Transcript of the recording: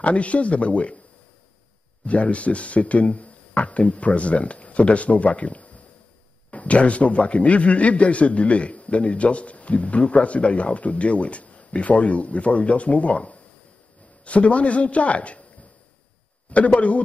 And he chased them away. There is a sitting acting president, so there's no vacuum. There is no vacuum. If there is a delay, then it's just the bureaucracy that you have to deal with before you just move on. So the man is in charge. Anybody who